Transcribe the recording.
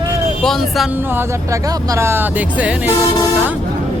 55,000 টাকা। আপনারা দেখছেন এই যে গরুটা।